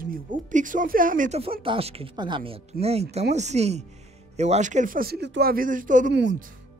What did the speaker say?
Mil. O Pix é uma ferramenta fantástica de pagamento, né? Então, assim, eu acho que ele facilitou a vida de todo mundo.